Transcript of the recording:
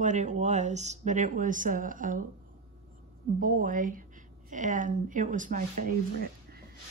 What it was, but it was a boy, and it was my favorite.